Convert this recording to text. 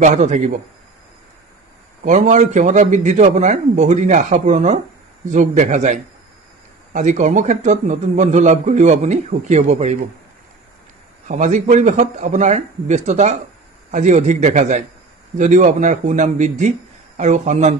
অব্যাহত থাকিব। কৰ্ম আৰু ক্ষমতা বৃদ্ধিটো আপোনাৰ বহুদিনীয়া আশা পূৰণৰ যোগ দেখা যায়। আজি কৰ্মক্ষেত্ৰত নতুন বন্ধু লাভ কৰিও আপুনি সুখী হ'ব পাৰিব। সামাজিক পৰিৱেশত আপোনাৰ ব্যস্ততা আজি অধিক দেখা যায়, যদিও আপোনাৰ সুনাম বৃদ্ধি আৰু সন্মান।